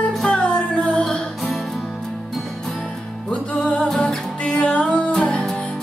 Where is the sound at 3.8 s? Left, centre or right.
Centre.